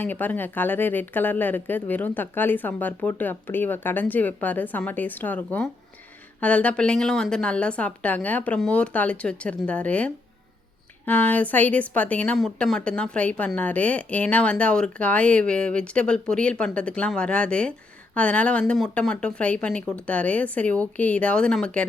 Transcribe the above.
இங்கே பாருங்கள், கலரே ரெட் கலரில் இருக்குது. வெறும் தக்காளி சாம்பார் போட்டு அப்படியே கடைஞ்சி வைப்பார், செம்ம டேஸ்ட்டாக இருக்கும். அதில் தான் பிள்ளைங்களும் வந்து நல்லா சாப்பிட்டாங்க. அப்புறம் மோர் தாளித்து வச்சுருந்தாரு. சைடிஷ் பார்த்தீங்கன்னா முட்டை மட்டும்தான் ஃப்ரை பண்ணார். ஏன்னா வந்து அவருக்கு காய் வெஜிடபிள் பொரியல் பண்ணுறதுக்கெலாம் வராது. அதனால் வந்து முட்டை மட்டும் ஃப்ரை பண்ணி கொடுத்தாரு. சரி ஓகே, இதாவது நமக்கு.